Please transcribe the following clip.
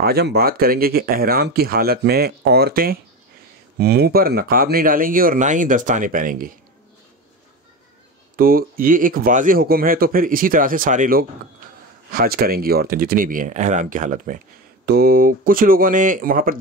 आज हम बात करेंगे कि एहराम की हालत में औरतें मुंह पर नकाब नहीं डालेंगी और ना ही दस्ताने पहनेंगी। तो ये एक वाज़ेह हुक्म है। तो फिर इसी तरह से सारे लोग हज करेंगी, औरतें जितनी भी हैं एहराम की हालत में। तो कुछ लोगों ने वहाँ पर